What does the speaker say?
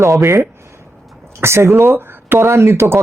হবে সেগুলো ত্বরান্বিত।